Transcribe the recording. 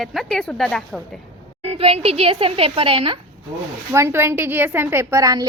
आहेत ना, ते सुद्धा दाखवते. 120 GSM paper आहे ना? हो. 120 GSM paper आणले.